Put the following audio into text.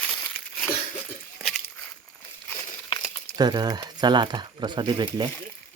तर चला आता प्रसादी भेटले.